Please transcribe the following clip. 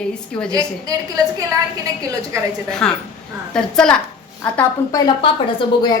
इसकी वजह से. 1.5 किलोचं केलं, आणखीन 1 किलोचे करायचे. हा, तर चला, आता आपण पहिला पापडाचं बघूया.